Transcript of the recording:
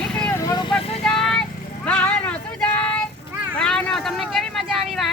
નીકળ્યું. રોડ ઉપર શું જાય? વાહનો. શું જાય? વાહનો. તમને કેવી મજા આવી?